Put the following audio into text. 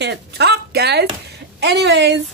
Can't talk, guys. Anyways.